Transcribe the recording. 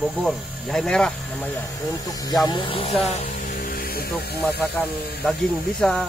Bogor, jahe merah namanya. Untuk jamu bisa, untuk masakan daging bisa.